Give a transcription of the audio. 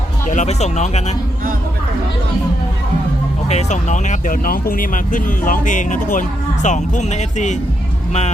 เดี๋ยวเราไปส่งน้องกันนะ โอเค ส่งน้องนะครับ เดี๋ยวน้องพรุ่งนี้มาขึ้นร้องเพลงนะทุกคน2 ทุ่มนะ FC มา